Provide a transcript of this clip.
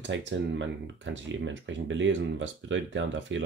Gezeigt sind. Man kann sich eben entsprechend belesen, was bedeutet der und der Fehler.